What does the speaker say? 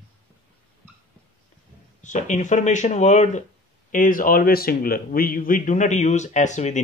So information word is always singular. We do not use S with.